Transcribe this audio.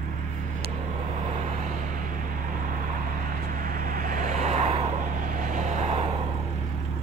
(no speech)